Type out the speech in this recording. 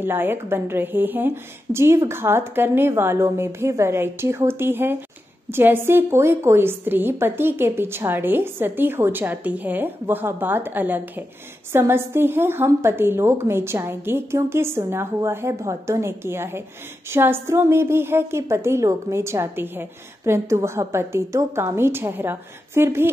लायक बन रहे हैं। जीव घात करने वालों में भी वैरायटी होती है। जैसे कोई कोई स्त्री पति के पिछाड़े सती हो जाती है, वह बात अलग है। समझते हैं हम पतिलोक में जाएंगे क्योंकि सुना हुआ है, बहुतों ने किया है, शास्त्रों में भी है कि पतिलोक में जाती है, परंतु वह पति तो कामी ठहरा, फिर भी।